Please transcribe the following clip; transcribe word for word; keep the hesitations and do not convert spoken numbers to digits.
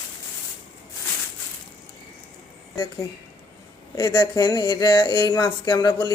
দেখেন, এই দেখেন, এটা এই মাছকে আমরা বলি।